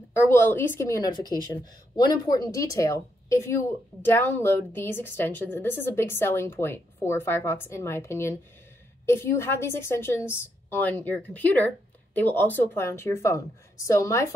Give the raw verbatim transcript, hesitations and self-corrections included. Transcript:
Or will at least give me a notification. One important detail, if you download these extensions, and this is a big selling point for Firefox in my opinion, if you have these extensions on your computer, they will also apply onto your phone. So my